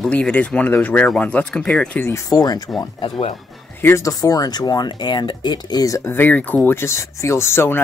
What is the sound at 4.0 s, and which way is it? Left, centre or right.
Speech, left.